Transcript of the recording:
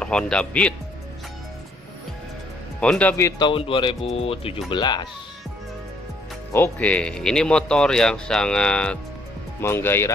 Honda Beat. Honda Beat tahun 2017. Oke, ini motor yang sangat menggairahkan.